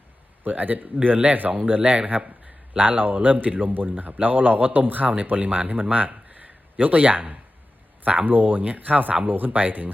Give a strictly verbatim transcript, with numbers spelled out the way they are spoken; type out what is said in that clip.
เปิดอาจจะเดือนแรก สอง เดือนแรกนะครับ ร้านเราเริ่มติดลมบนนะครับ แล้วเราก็ต้มข้าวในปริมาณที่มันมาก ยกตัวอย่าง สาม โลอย่างเงี้ยข้าว สาม โลขึ้นไปถึง